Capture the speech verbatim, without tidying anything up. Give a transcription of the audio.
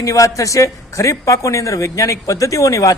વાત થશે, ખરીફ પાકોની અંદર વૈજ્ઞાનિક પદ્ધતિઓની વાત.